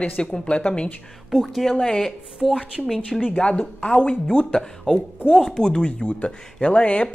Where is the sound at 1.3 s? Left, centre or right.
Centre.